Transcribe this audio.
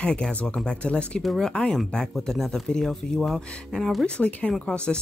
Hey guys, welcome back to Let's Keep It Real. I am back with another video for you all, and I recently came across this